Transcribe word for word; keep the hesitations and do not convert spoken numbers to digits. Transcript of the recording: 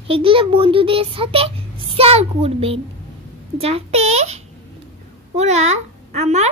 এগুলো বন্ধুদের সাথে শেয়ার করবেন, যাতে ওরা আমার।